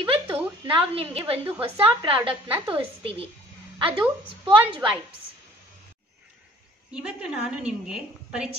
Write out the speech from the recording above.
ಇವತ್ತು ನಾವು ನಿಮಗೆ ಒಂದು ಹೊಸ ಪ್ರಾಡಕ್ಟ್ನ ತೋರಿಸ್ತೀವಿ, ಅದು ಸ್ಪಾಂಜ್ ವೈಪ್ಸ್. ಇವತ್ತು ನಾನು ನಿಮಗೆ ಪರಿಚಯ.